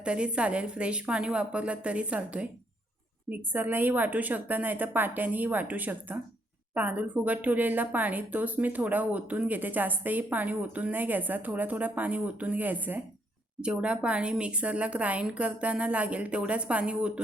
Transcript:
तरी चालेल, फ्रेश पाणी वापरलं तरी चालतोय. मिक्सरलाही वाटू शकता, नाही तर पाट्यानेही वाटू शकता. तांदूळ फुगत ठेवलेला पाणी तोच मी थोडा ओतून घेते. जास्तही पाणी ओतून नाही घ्यायचा, थोडा थोडा पाणी ओतून घ्यायचं आहे. जेवढा पाणी मिक्सरला ग्राइंड करताना लागेल तेवढाच पाणी ओतून.